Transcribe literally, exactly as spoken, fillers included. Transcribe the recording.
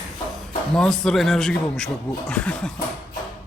Monster Enerji gibi olmuş bak bu.